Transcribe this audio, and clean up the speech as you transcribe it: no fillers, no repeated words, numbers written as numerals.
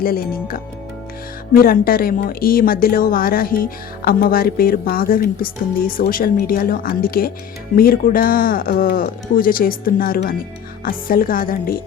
వెళ్ళలేను ఇంకా. మీరు అంటారేమో ఈ మధ్యలో వారాహి అమ్మవారి పేరు బాగా వినిపిస్తుంది సోషల్ మీడియాలో, అందుకే మీరు కూడా పూజ చేస్తున్నారు అని. అస్సలు కాదండి.